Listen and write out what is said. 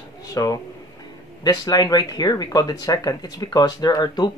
So this line right here, we called it secant. It's because there are two